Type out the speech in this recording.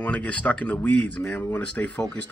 Want to get stuck in the weeds, man. We want to stay focused.